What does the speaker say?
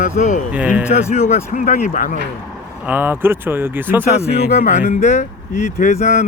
예. 임차 수요가 상당히 많아요. 아, 그렇죠. 여기 서산이 임차 수요가 많은데 이 대산.